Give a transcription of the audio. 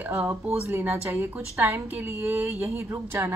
Pose लेना चाहिए, कुछ टाइम के लिए यहीं रुक जाना।